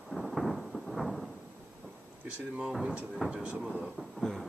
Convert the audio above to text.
You see them more in winter than you do summer though. Yeah.